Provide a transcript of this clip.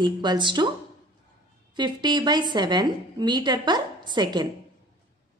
Equals to 50 by 7 meter per second.